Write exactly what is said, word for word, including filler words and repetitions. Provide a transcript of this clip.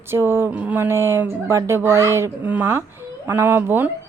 হচ্ছে ও মানে বার্থডে বয়ের মা, মানে আমার বোন।